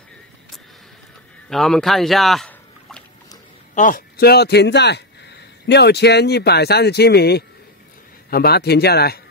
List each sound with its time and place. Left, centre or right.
1.5 s speech: centre
3.7 s speech: left